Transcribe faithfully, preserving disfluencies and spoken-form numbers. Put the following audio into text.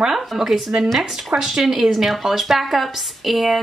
Um, okay, so the next question is nail polish backups, and